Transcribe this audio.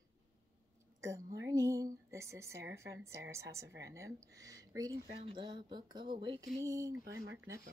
Good morning. This is Sarah from Sarah's House of Random, reading from the Book of Awakening by Mark Nepo.